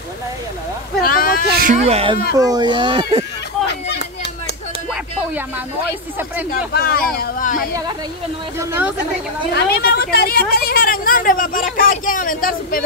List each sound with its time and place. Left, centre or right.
1.0 s a sound: left
1.6 s speech: right
2.3 s speech: centre
6.7 s a woman's voice: left
8.5 s a woman's voice: centre
9.5 s a woman's voice: left